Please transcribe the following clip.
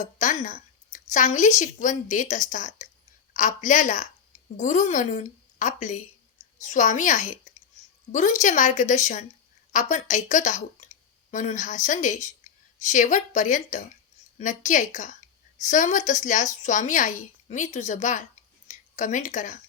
भक्तांना चांगली शिकवण देत असतात. आपल्याला गुरु म्हणून आपले स्वामी आहेत. गुरूंचे मार्गदर्शन आपण ऐकत आहोत, म्हणून हा संदेश शेवटपर्यंत नक्की ऐका. सहमत असल्यास स्वामी आई मी तुझं बाळ कमेंट करा.